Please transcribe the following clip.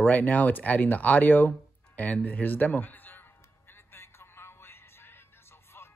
Right now it's adding the audio, and here's the demo.